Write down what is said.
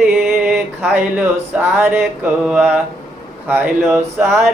खाइलो सारे कौआ, खाइलो सारे।